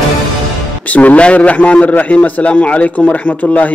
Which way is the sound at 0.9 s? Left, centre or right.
Left.